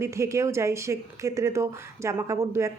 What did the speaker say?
থেকেও যায় সেক্ষেত্রে তো জামা কাপড় দু এক।